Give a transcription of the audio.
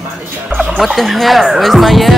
What the hell? Where's my